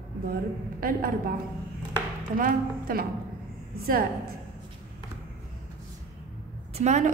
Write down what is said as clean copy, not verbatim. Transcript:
ضرب 4. تمام تمام. زائد 8.